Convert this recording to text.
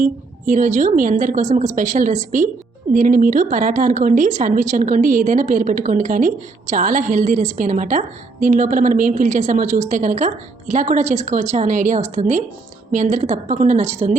ఈరోజు మీ అందరి కోసం ఒక స్పెషల్ రెసిపీ. దీనిని మీరు పరాటా అనుకోండి, శాండ్విచ్ అనుకోండి, ఏదైనా పేరు పెట్టుకోండి, కానీ చాలా హెల్దీ రెసిపీ అనమాట. దీని లోపల మనం ఏం ఫిల్ చేసామో చూస్తే కనుక ఇలా కూడా చేసుకోవచ్చా అనే ఐడియా వస్తుంది. మీ అందరికీ తప్పకుండా నచ్చుతుంది.